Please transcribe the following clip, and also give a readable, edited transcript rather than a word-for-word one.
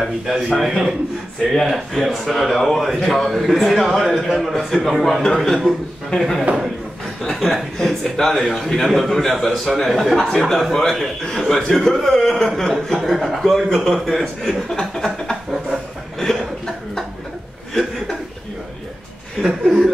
La mitad del video. Se veían las piernas. Solo la voz de chavo. Recién ahora lo están conociendo a Juan Anónimo. Se estaban imaginando toda una persona, ¿viste? De cierta forma. Coco. Qué variedad.